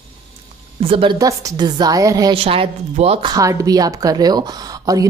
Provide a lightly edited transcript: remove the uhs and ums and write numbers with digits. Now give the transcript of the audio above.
ज़बरदस्त डिज़ायर है, शायद वर्क हार्ड भी आप कर रहे हो और।